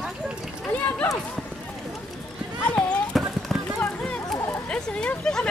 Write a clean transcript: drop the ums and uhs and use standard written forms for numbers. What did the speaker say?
Allez, avance. Allez. Arrête. Là, j'ai rien fait.